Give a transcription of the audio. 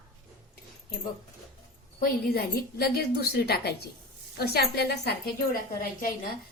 हे बघ, पहिली झाली, लगेच दुसरी टाकायची. अशा आपल्याला सारख्या जेवढ्या करायच्या आहे ना.